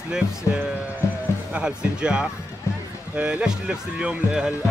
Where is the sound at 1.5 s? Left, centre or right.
Centre.